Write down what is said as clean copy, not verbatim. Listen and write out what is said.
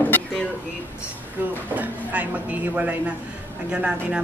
Till it's cooked. Ay, maghihiwalay na. Lagyan natin ng